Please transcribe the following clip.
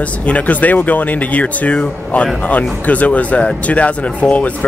You know, because they were going into year two on because it was 2004 was